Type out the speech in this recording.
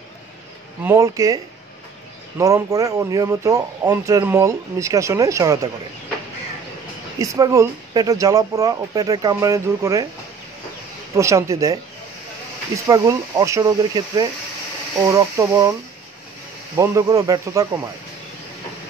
মলকে নরম করে ও নিয়মিত অন্ত্রের মল নিষ্কাশনে সহায়তা করে। ইসপাগুল পেটের জ্বালাপোড়া ও পেটের কামড়ানি দূর করে প্রশান্তি দেয়। ইসপাগুল অর্শরোগের ক্ষেত্রে ও রক্তবরণ বন্ধ করে ব্যর্থতা কমায়।